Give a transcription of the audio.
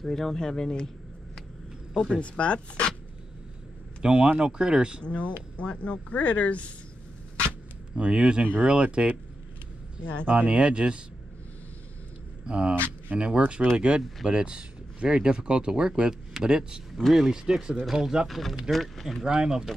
We don't have any open spots. Don't want no critters. No, want no critters. We're using Gorilla Tape on the edges. And it works really good, but it's very difficult to work with, but it really sticks and it holds up to the dirt and grime of the